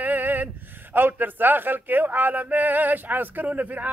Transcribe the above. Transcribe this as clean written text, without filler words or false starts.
Ew tirsa xelkê û alemê ji esker û nifîr.